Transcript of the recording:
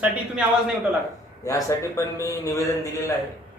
साठी तुम्ही आवाज नाही उठवला का? यासाठी पण मी निवेदन दिलेलं आहे.